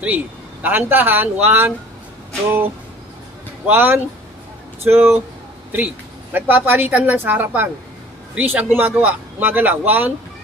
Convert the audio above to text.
3. Dahan-dahan. 1, 2, 1, 2, 3. Nagpapalitan lang sa harapan. Wrist ang gumagawa. Gumagalaw. 1,